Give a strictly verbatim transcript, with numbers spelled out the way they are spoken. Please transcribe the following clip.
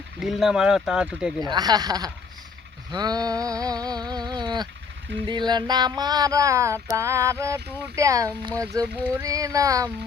દિલના મારા તાર તૂટે ગયેલા. હા, દિલના મારા તાર તૂટ્યા મજબૂરીના.